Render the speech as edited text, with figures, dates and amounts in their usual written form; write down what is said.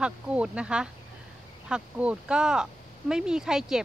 ผักกูดนะคะ ผักกูดก็ไม่มีใครเก็บ